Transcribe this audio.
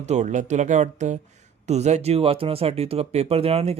तोडलं. तुला काय वाटतं, तुझा जीव वाचवण्यासाठी तुला पेपर देणार नाही?